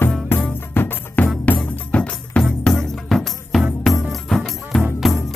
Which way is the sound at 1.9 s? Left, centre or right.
Centre.